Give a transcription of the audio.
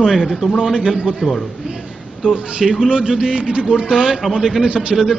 হয়ে গেছে, তোমরা অনেক হেল্প করতে পারো। তো সেগুলো যদি কিছু করতে হয়, আমাদের এখানে সব ছেলেদের।